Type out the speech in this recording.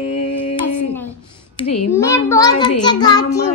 ऐसे नहीं। रे मैं बहुत अच्छा गाती हूँ।